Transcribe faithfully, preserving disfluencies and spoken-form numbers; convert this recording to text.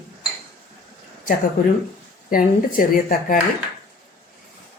ചക്കക്കുരും രണ്ട് ചെറിയ തക്കാളി.